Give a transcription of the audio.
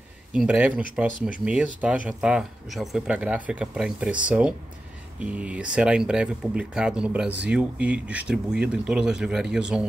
Em breve, nos próximos meses, tá? Já foi para a gráfica para impressão e será em breve publicado no Brasil e distribuído em todas as livrarias.